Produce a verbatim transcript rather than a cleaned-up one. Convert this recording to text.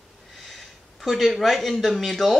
Put it right in the middle.